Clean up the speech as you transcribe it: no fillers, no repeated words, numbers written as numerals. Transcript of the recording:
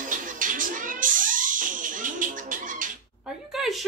Are you guys sure?